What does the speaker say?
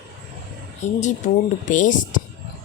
இஞ்சி பூண்டு பேஸ்ட்.